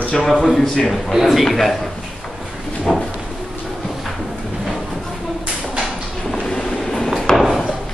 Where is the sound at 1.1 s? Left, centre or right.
Centre.